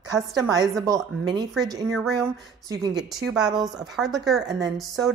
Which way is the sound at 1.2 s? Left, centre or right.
Centre.